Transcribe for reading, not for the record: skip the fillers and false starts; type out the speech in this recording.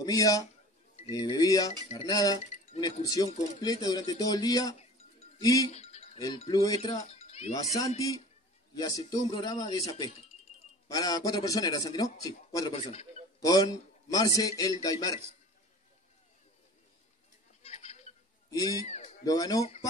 Comida, bebida, carnada, una excursión completa durante todo el día y el plus extra que va Santi y hace todo un programa de esa pesca. Para cuatro personas era Santi, ¿no? Sí, cuatro personas. Con Marce el Daimar. Y lo ganó.